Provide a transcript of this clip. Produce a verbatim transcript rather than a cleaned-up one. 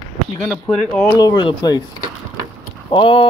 You're gonna put it all over the place. All.